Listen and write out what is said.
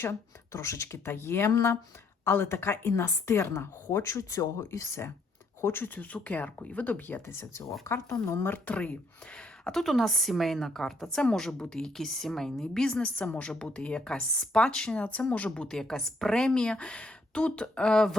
Трошечки таємна, але така і настирна. Хочу цього і все. Хочу цю цукерку. І ви доб'єтеся цього. Карта номер 3. А тут у нас сімейна карта. Це може бути якийсь сімейний бізнес, це може бути якась спадщина, це може бути якась премія. Тут